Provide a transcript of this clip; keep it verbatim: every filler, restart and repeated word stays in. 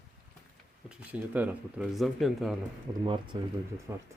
Oczywiście nie teraz, bo teraz jest zamknięte, ale od marca już będzie otwarte.